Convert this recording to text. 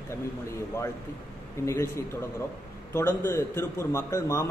தமிழ் மொழியை வாழ்த்தி இந்நிகழ்ச்சியை தொடங்குகிறோம். தொடர்ந்து திருப்பூர் மக்கள்.